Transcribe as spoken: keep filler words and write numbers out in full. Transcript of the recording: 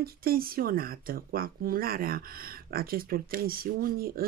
Tensionată, cu acumularea acestor tensiuni.